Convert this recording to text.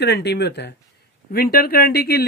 Guarantee में होता है। विंटर गारंटी की।